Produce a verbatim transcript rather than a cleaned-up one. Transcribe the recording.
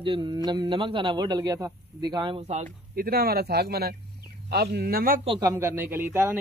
जो नम, नमक था ना वो डल गया था। दिखाएं वो साग, इतना हमारा साग बना है। अब नमक को कम करने के लिए तारा ने।